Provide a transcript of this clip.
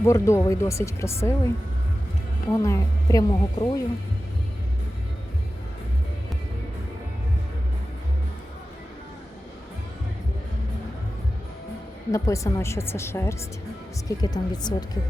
Бордовий досить красивий. Вони прямого крою. Написано, що це шерсть. Скільки там відсотків?